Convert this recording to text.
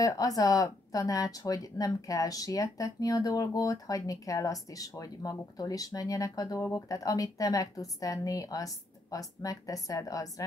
Az a tanács, hogy nem kell sietetni a dolgot, hagyni kell azt is, hogy maguktól is menjenek a dolgok, tehát amit te meg tudsz tenni, azt megteszed, az.